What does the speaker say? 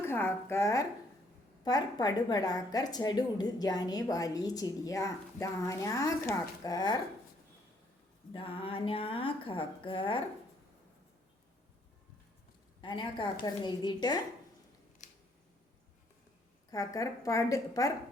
ഖാക്കർ പർ പടുപടാക്കർ ചട് ഉട് ജാനേ Valley ചിടിയ. ദാനാ ഖാക്കർ, ദാനാ ഖാക്കർ, ദാനാ ഖാക്കർ എന്ന് എഴുതിയിട്ട് ഖാക്കർ പട് പർ.